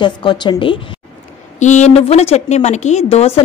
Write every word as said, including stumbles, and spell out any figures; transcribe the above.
చేసుకోవచ్చండి. ఈ నువ్వుల చట్నీ మనకి దోశ.